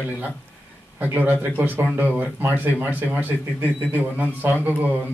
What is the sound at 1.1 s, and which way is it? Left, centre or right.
Speech, right.